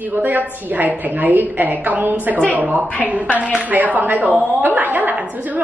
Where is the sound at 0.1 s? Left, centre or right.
Right.